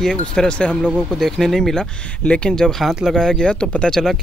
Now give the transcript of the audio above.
ये उस तरह से हम लोगों को देखने नहीं मिला, लेकिन जब हाथ लगाया गया तो पता चला।